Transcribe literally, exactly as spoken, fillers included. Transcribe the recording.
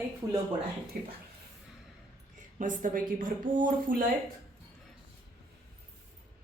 फुलं पण आहेत. हे पहा, मस्तपैकी भरपूर फुलं आहेत.